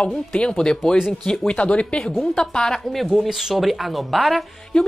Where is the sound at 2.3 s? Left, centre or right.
Centre.